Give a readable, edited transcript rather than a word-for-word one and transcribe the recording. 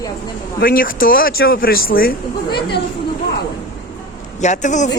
Ви ніхто, а чого ви прийшли? Бо ви телефонували. Я телефоную.